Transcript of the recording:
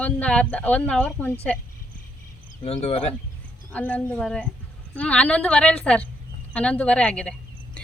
ಒಂದು ಅರ್ಧ 1 ಅವರ್ ಮುಂಚೆ. 11:30. 11:30. 11:30 ಇಲ್ಲ ಸರ್, 11:30 ಆಗಿದೆ.